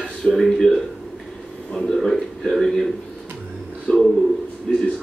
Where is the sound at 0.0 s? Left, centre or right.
Centre.